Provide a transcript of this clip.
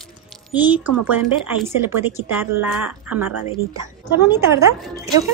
Y como pueden ver, ahí se le puede quitar la amarraderita. Está bonita, ¿verdad? Creo que